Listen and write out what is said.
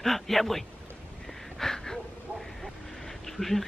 Ah, il y a un bruit. Je vous jure.